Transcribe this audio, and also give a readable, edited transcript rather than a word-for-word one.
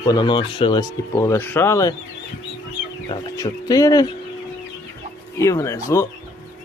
Понаносились і полишали. Так, 4. І внизу.